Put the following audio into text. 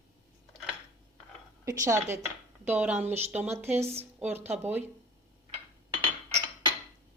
3 adet doğranmış domates orta boy.